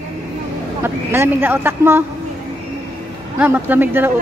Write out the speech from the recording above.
Malamig na utak mo. Na, malamig na.